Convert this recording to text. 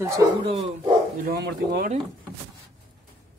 El seguro de los amortiguadores.